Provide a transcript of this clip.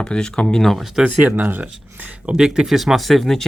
Powiedzieć, kombinować. To jest jedna rzecz. Obiektyw jest masywny,